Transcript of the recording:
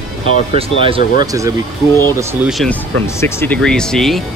How our crystallizer works is that we cool the solutions from 60 degrees C.